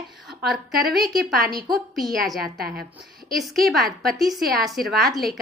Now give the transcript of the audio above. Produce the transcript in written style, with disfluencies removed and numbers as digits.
और करवे के पानी को पिया जाता है। इसके बाद पति से आशीर्वाद लेकर।